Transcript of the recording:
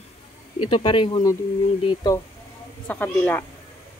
Ito pareho na din yung dito sa kabila.